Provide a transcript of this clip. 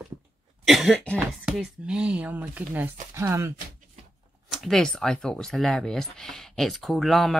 Excuse me, oh my goodness. This I thought was hilarious. It's called Llama.